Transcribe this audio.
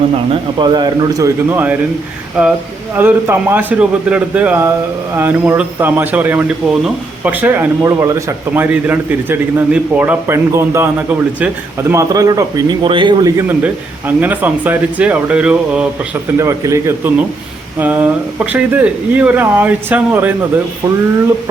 എന്നാണ്. അപ്പോൾ അത് ആര്യനോട് ചോദിക്കുന്നു. ആര്യൻ അതൊരു തമാശ രൂപത്തിലെടുത്ത് അനുമോളോട് തമാശ പറയാൻ വേണ്ടി പോകുന്നു. പക്ഷേ അനുമോൾ വളരെ ശക്തമായ രീതിയിലാണ് തിരിച്ചടിക്കുന്നത്. നീ പോടാ പെൺകോന്ത എന്നൊക്കെ വിളിച്ച്, അത് മാത്രമല്ല കേട്ടോ, പിന്നെയും കുറേ വിളിക്കുന്നുണ്ട്. അങ്ങനെ സംസാരിച്ച് അവിടെ ഒരു പ്രശ്നത്തിന്റെ വക്കിലേക്ക് എത്തുന്നു. പക്ഷേ ഇത് ഈ ഒരാഴ്ച എന്ന് പറയുന്നത് ഫുള്ള്.